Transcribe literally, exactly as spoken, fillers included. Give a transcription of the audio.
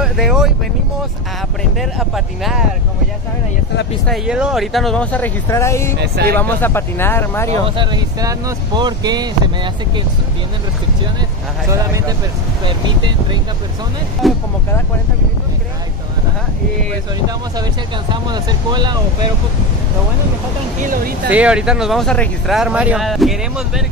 De hoy venimos a aprender a patinar. Como ya saben, ahí está la pista de hielo. Ahorita nos vamos a registrar ahí. Exacto. Y vamos a patinar, Mario. Vamos a registrarnos porque se me hace que tienen restricciones. Ajá, solamente per permiten treinta personas. Como cada cuarenta minutos, creo. Exacto. Ajá. Y pues ahorita vamos a ver si alcanzamos a hacer cola o pero pues lo bueno es que está tranquilo ahorita. Sí, ahorita nos vamos a registrar, Mario. Nada. Queremos ver